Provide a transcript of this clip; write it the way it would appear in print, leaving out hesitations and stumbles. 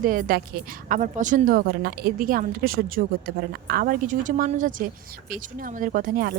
দেখে, আবার পছন্দও করে না, এদিকে আমাদেরকে সহ্যও করতে পারে না। আবার কিছু কিছু মানুষ আছে পেছনে আমাদের কথা নিয়ে।